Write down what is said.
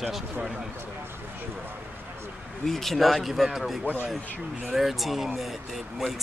Successful Friday night. We cannot give up the big play. You know, they're a team that makes